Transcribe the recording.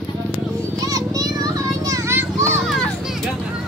Yan, niya ako.